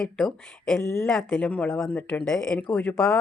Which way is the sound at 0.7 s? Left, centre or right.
Left.